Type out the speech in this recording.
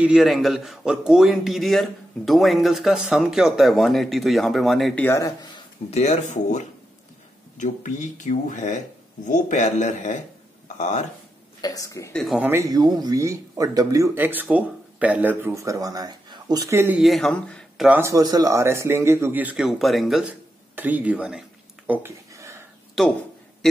Interior angle, और को interior दो एंगल्स का सम क्या होता है 180, तो यहां पे 180 आ रहा है। देयरफॉर जो PQ है वो पैरेलल है RS के। देखो हमें U, V और WX को पैरेलल प्रूव करवाना है। उसके लिए हम ट्रांसवर्सल RS लेंगे क्योंकि इसके ऊपर एंगल्स 3 गिवन है। ओके, तो।